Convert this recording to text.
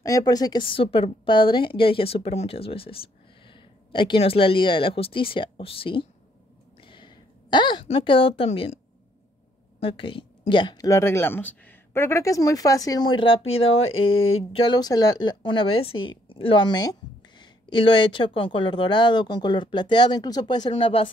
A mí me parece que es súper padre. Ya dije súper muchas veces. Aquí no es la Liga de la Justicia, ¿o sí? Ah, no quedó tan bien. Ok, ya, lo arreglamos. Pero creo que es muy fácil, muy rápido. Yo lo usé una vez y lo amé. Y lo he hecho con color dorado, con color plateado. Incluso puede ser una base.